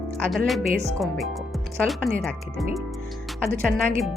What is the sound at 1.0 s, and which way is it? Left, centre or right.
Speech, centre.